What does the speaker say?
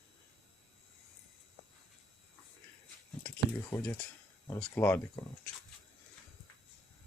Такі виходять розклади, коротше.